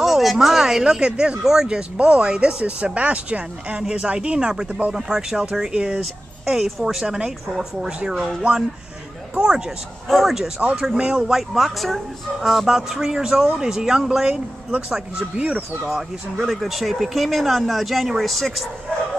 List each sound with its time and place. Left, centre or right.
0.0 s speech: centre
6.4 s speech: centre
8.4 s speech: centre
10.0 s speech: centre
10.8 s speech: centre
11.3 s speech: centre